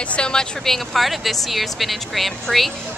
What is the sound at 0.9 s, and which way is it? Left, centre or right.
A woman's voice, centre.